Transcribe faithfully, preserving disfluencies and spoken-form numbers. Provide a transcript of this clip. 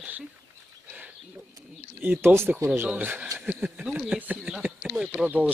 И, и, И толстых урожаев. ну, не сильно. Мы продолжаем.